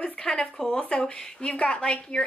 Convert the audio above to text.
Was kind of cool. So you've got like your